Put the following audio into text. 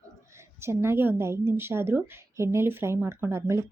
ಚೆನ್ನಾಗಿ ಒಂದು 5 ನಿಮಿಷ ಆದರೂ ಎಣ್ಣೆಲಿ ಫ್ರೈ ಮಾಡ್ಕೊಂಡಾದ್ಮೇಲೆ.